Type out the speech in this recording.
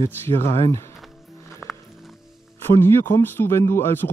Jetzt hier rein. Von hier kommst du, wenn du als